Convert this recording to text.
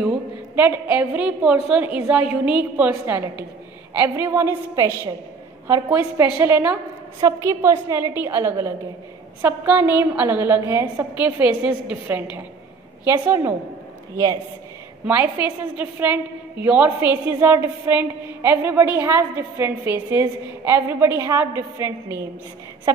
You that every person is a unique personality. Everyone is special. हर कोई special है ना, सबकी personality अलग अलग है, सबका name अलग अलग है, सबके faces different है। Yes or no? Yes. My face is different, your faces are different, everybody has different faces, everybody have different names.